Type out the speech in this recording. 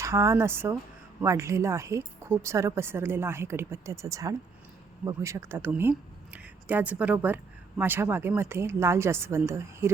छान असं वाढलेलं आहे, खूप सारं पसरलेलं आहे कढीपत्त्याचं झाड, बघू शकता तुम्ही. त्याचबरोबर माझ्या बागेमध्ये लाल जास्वंद, हिरवं.